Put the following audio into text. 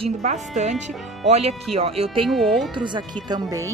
Bastante. Olha aqui, ó, eu tenho outros aqui também.